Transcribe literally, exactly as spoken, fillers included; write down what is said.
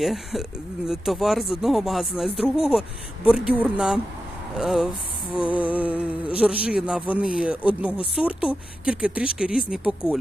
Товар з одного магазину, з другого. Бордюрна е, в- жоржина, вони одного сорту, тільки трішки різні по кольору.